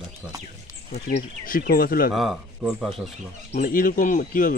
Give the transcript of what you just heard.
লাগতো আর কি। তিনি শিক্ষক আছিল আগে? হ্যাঁ, 12 পাস আসলো। মানে এরকম কিভাবে?